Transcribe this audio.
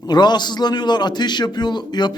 Rahatsızlanıyorlar, ateş yapıyor.